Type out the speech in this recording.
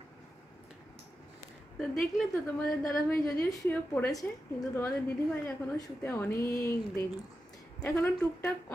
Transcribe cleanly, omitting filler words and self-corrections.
তো দেখলে তো তোমাদের দাদাভাই যদিও শুয়ে পড়েছে, কিন্তু তোমাদের দিদিভাই এখনও শুতে অনেক দেরি, এখনও টুকটাক।